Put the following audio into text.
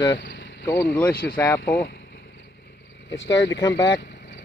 The Golden Delicious apple. It started to come back.